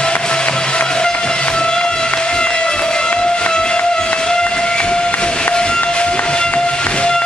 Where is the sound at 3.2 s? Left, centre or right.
Left.